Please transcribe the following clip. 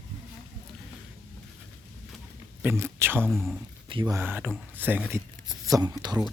เป็นช่องที่ว่าดวงแสงอาทิตย์ส่องทะลุ